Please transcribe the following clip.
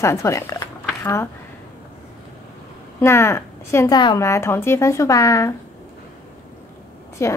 算错两个。好，那现在我们来统计分数吧。